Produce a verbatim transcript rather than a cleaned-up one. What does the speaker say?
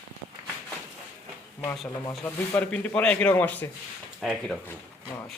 মাশাআল্লাহ মাশাআল্লাহ, দুই পারে প্রিন্টে পরে একই রকম আসছে। একই রকম। মাশাআল্লাহ।